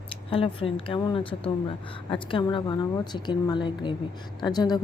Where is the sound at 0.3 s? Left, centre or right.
Left.